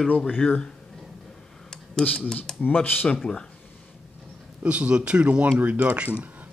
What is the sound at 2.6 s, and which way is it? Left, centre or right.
Speech, left.